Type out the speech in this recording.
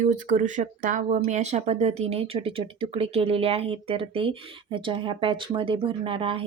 Use करू शकता. व मी अशा पद्धतीने छोटे छोटे तुकडे केलेले आहेत, तर ते ह्या पॅचमध्ये भरणार आहे.